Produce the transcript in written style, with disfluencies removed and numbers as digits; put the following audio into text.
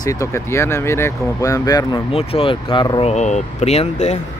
Que tiene, mire, como pueden ver, no es mucho, el carro prende.